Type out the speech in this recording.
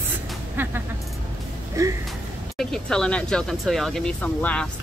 I keep telling that joke until y'all give me some laughs.